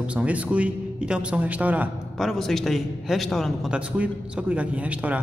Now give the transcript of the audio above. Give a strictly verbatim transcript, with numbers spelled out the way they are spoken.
A opção excluir e tem a opção restaurar. Para você estar aí restaurando o contato excluído, só clicar aqui em restaurar.